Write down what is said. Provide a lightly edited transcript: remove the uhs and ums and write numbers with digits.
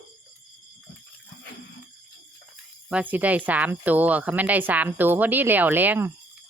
ว่าสิได้สามตัว คันแม่นได้สามตัวพอดีแล้วแลง